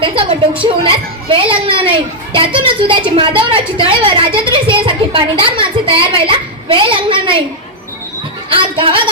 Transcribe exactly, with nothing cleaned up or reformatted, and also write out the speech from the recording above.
त्याचा वटवृक्ष होण्यास वेळ लागणार नाही. त्यातूनच उद्याचे माधवराव चितळे व राजेंद्र सिंह सारखे पाणीदार माणसे तयार व्हायला वेळ लागणार नाही. आज गावा.